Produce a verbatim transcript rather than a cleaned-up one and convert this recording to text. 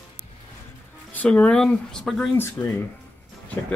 Swing around, it's my green screen. Check that.